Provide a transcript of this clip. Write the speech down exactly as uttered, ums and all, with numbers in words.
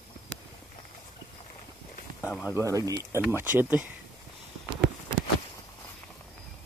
Vamos a coger aquí el machete.